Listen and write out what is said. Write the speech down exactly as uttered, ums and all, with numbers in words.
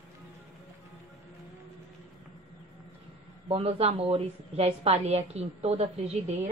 Bom, meus amores, já espalhei aqui em toda a frigideira.